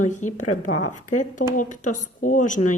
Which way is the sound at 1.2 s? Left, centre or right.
Left.